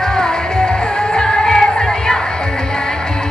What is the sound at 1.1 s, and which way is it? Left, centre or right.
Music, centre.